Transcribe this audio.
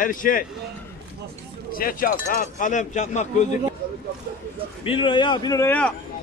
Her şey. Seç al, saat, kalem, çakmak, gözlük. 1 liraya, 1 liraya.